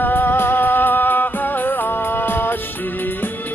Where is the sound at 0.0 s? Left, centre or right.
Left.